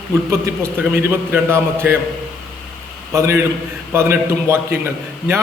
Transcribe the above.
ഉൽപ്പത്തി പുസ്തകം 22-ാം അധ്യായം 17ഉം 18ഉം വാക്യങ്ങൾ. ഞാൻ